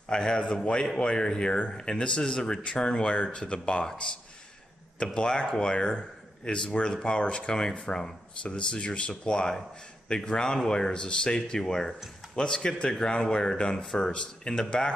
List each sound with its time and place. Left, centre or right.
0.1 s speech: centre; by 3.8 s left
3.8 s speech: centre